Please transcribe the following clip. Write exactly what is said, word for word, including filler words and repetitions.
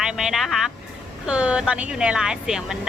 น์ไหมนะคะ คือตอนนี้อยู่ในไลน์เสียงมัน